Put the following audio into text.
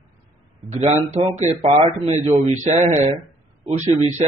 ग्रंथों के पाठ में जो विषय है उस विषय।